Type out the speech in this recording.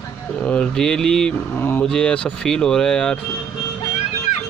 और रियली मुझे ऐसा फील हो रहा है यार।